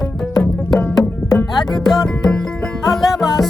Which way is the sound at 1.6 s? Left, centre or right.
Centre.